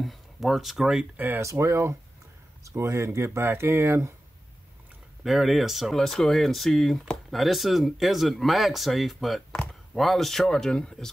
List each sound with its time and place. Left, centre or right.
0.0 s speech: centre
1.1 s speech: right
1.4 s speech: right
5.2 s speech: centre